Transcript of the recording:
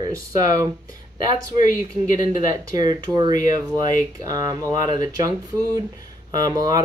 So that's where you can get into that territory of like a lot of the junk food, a lot